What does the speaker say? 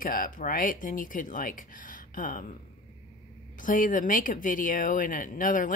Makeup, right? Then you could like play the makeup video in another